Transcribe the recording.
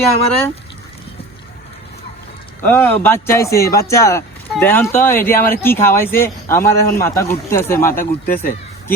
আমারে। ও বাচ্চা আইছে, বাচ্চা দেখুন তো এটি আমার কি খাওয়াইছে, আমার এখন মাথা ঘুরতেছে, মাথা ঘুরতেছে। কি?